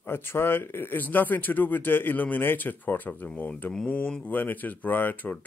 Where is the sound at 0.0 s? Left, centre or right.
Left.